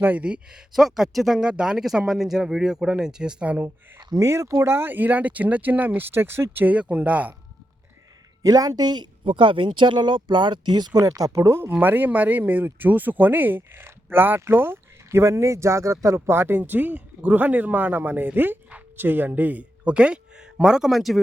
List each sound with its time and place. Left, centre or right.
0.0 s speech: right
0.8 s speech: centre
4.1 s speech: right
6.7 s speech: centre
8.4 s speech: right
10.9 s speech: right
11.8 s speech: right
16.6 s speech: right; by 21.2 s centre